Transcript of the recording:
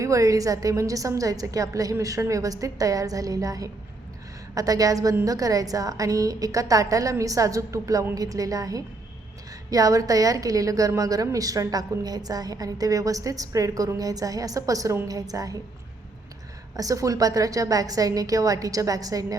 वळली जाते म्हणजे समजायचं की आपलं हे मिश्रण व्यवस्थित तयार झालेलं आहे. आता गॅस बंद करायचा आणि एका ताटाला मी साजूक तूप लावून घेतलेलं आहे. यावर तयार केलेलं गरमागरम मिश्रण टाकून घ्यायचं आहे आणि ते व्यवस्थित स्प्रेड करून घ्यायचं आहे, असं पसरवून घ्यायचं आहे. असं फुलपात्राच्या बॅक साईडने किंवा वाटीच्या बॅक साईडने.